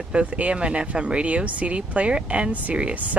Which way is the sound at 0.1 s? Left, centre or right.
Right.